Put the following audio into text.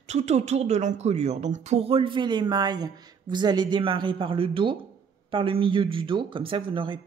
tout autour de l'encolure. Donc pour relever les mailles, vous allez démarrer par le dos, par le milieu du dos, comme ça vous n'aurez